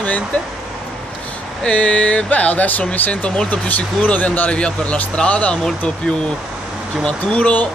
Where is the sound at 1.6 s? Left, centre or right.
Left.